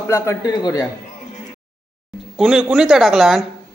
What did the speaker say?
आपला कंटिन्यू करूया. कुणी कुणी त्या टाकला?